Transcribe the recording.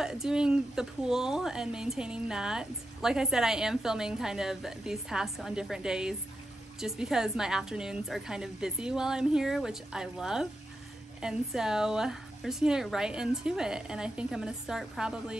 Doing the pool and maintaining that. Like I said, I am filming kind of these tasks on different days just because my afternoons are kind of busy while I'm here, which I love. And so we're just gonna get right into it. And I think I'm gonna start probably